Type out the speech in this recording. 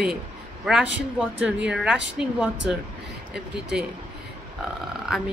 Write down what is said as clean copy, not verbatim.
Ration water, we are rationing water every day. I mean.